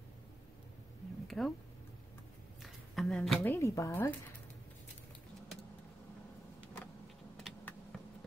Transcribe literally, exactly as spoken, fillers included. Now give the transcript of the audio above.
There we go. And then the ladybug.